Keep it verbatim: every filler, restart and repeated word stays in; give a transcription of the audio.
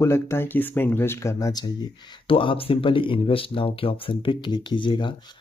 लगता है कि इसमें इन्वेस्ट करना चाहिए तो आप simply invest now के ऑप्शन पे क्लिक कीजिएगा।